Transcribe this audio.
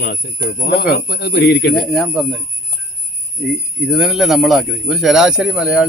കുഴപ്പം. അത് പരിഹരിക്കണ്ടേ? ഞാൻ പറഞ്ഞത് ഇത് തന്നെയല്ലേ നമ്മൾ ആഗ്രഹിക്കും. ഒരു ശരാശരി മലയാളി.